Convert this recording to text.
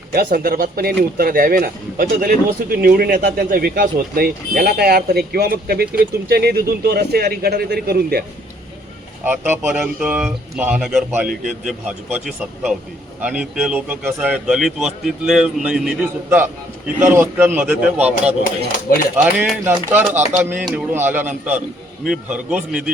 या संदर्भात पण यांनी उत्तर द्यावे ना. फक्त दलित वस्तीतून निवडून येतात, त्यांचा विकास होत नाही, याला काय अर्थ नाही. किंवा मग कमीत कमी तुमच्या निधीतून तो रस्ते आणि गटारी तरी करून द्या. आतापर्यंत महानगरपालिकेत जे भाजपाची सत्ता होती आणि ते लोक कसं आहे, दलित वस्तीतले निधीसुद्धा इतर वस्त्यांमध्ये ते वापरत होते. आणि नंतर आता मी निवडून आल्यानंतर मी भरघोस निधी.